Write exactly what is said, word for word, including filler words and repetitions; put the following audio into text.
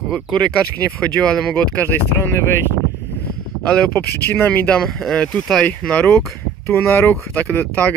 kury, kaczki nie wchodziły, ale mogą od każdej strony wejść. Ale poprzycinam i dam tutaj na róg, tu na róg, tak, tak.